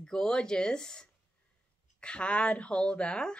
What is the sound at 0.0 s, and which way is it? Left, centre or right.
A woman's voice, centre.